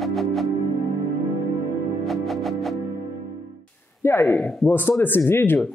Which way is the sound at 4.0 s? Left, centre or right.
Left.